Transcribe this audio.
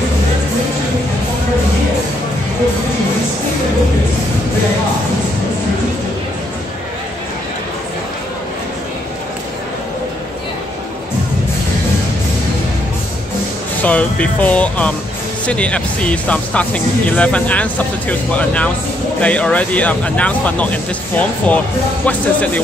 So before Sydney FC's starting 11 and substitutes were announced, they already announced, but not in this form, for Western Sydney.